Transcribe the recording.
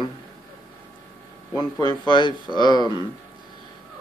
1.5.